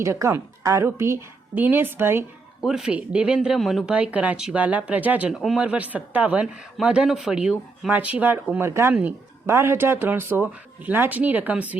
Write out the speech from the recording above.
રકમ આરોપી દિનેશભાઈ ઉર્ફે દેવેન્દ્ર મનુભાઈ કરાચીવાલા પ્રજાજન, ઉંમર વર્ષ 57, માધાનું ફળિયું, માછીવાડ, ઉમરગામની 12,300 લાંચની રકમ.